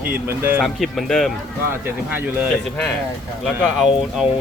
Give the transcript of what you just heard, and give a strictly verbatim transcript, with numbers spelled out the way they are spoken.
ขีดเหมือนเดิม สามขีดเหมือนเดิม ก็ เจ็ดสิบห้า อยู่เลย เจ็ดสิบห้า ใช่ครับ แล้วก็เอาเอา